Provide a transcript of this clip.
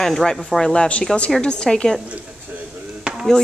And right before I left, she goes, here, just take it. You'll